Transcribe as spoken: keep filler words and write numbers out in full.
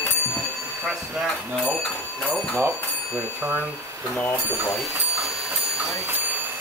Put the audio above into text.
Press that. No. No. No. We're going to turn the knob to right. Right.